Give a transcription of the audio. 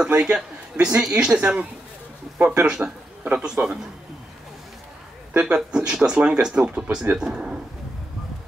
Atlaikė, visi ištiesiam po pirštą, ratus stovint. Taip, kad šitas lankas tilptų pasidėt.